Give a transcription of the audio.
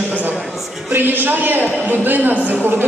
Казав. Приїжджає людина з-за кордону.